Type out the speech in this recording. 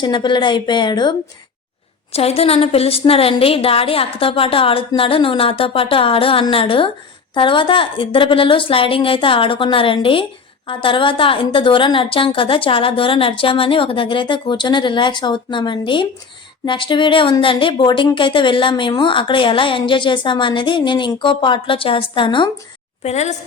చిన్నపిల్లడు అయిపోయాడు. చైతు నన్ను పిలుస్తున్నాడండి, డాడీ అక్కతో పాటు ఆడుతున్నాడు, నువ్వు నాతో పాటు ఆడు అన్నాడు. తర్వాత ఇద్దరు పిల్లలు స్లైడింగ్ అయితే ఆడుకున్నారండి. ఆ తర్వాత ఇంత దూరం నడిచాం కదా, చాలా దూరం నడిచామని ఒక దగ్గర అయితే కూర్చొని రిలాక్స్ అవుతున్నామండి. నెక్స్ట్ వీడియో ఉందండి, బోటింగ్కి అయితే వెళ్ళాం మేము. అక్కడ ఎలా ఎంజాయ్ చేసాము అనేది నేను ఇంకో పార్ట్లో చేస్తాను. పిల్లలు.